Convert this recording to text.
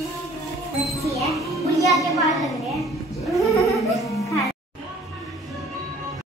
अच्छी है, बुढ़िया के बाल लग रहे हैं।